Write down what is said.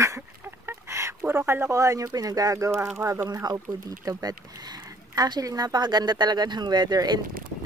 Puro kalokohan yung pinagagawa ko habang nakaupo dito. But actually, napakaganda talaga ng weather. And